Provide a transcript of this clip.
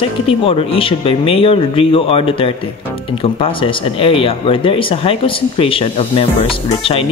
Executive order issued by Mayor Rodrigo R. Duterte encompasses an area where there is a high concentration of members of the Chinese.